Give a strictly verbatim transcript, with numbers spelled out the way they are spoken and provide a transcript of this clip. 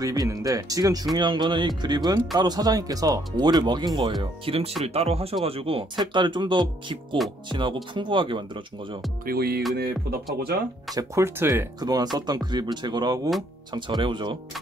그립이 있는데, 지금 중요한 거는 이 그립은 따로 사장님께서 오일을 먹인 거예요. 기름칠을 따로 하셔가지고 색깔을 좀 더 깊고 진하고 풍부하게 만들어준 거죠. 그리고 이 은혜에 보답하고자 제 콜트에 그동안 썼던 그립을 제거를 하고 장착을 해오죠.